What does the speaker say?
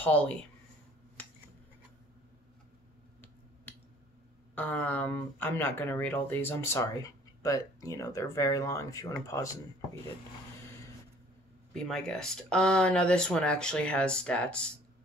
Polly. I'm not going to read all these, I'm sorry. But, you know, they're very long. If you want to pause and read it, be my guest. Now this one actually has stats.